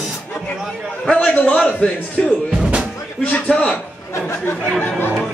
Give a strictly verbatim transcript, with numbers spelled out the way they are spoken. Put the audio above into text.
I like a lot of things, too. You know? We should talk.